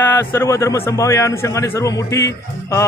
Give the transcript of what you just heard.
सर्व धर्म समभाव या अनुषंगाने सर्व मोठी.